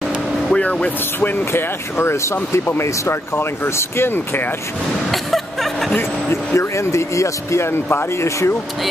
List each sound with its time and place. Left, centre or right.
0.5 s speech: centre; by 4.5 s left
5.1 s chuckle: centre
5.9 s speech: left